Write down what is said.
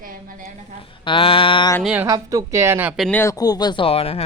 แกมาแล้วนะครับ เนี่ยครับตุ๊กแกน่ะเป็นเนื้อคู่ป้าซอนะฮะ